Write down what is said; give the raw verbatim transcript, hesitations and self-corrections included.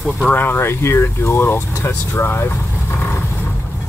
Flip around right here and do a little test drive.